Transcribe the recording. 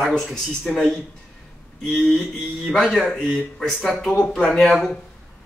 Lagos que existen ahí. Y vaya, está todo planeado.